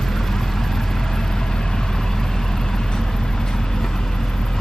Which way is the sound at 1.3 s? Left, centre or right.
Left.